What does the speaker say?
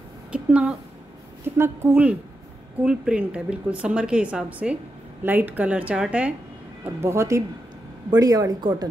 कितना कितना cool cool print है, बिल्कुल समर के हिसाब से। Light colour chart है और बहुत ही बढ़िया वाली कॉटन।